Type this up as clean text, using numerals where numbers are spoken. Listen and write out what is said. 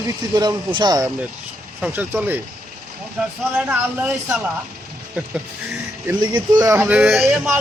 বিক্রি করে আপনার পোষায়, আপনার সংসার চলে? সংসার চলে না, আল্লাহ চালা। এর লিগে তো আপনার। এই মাল।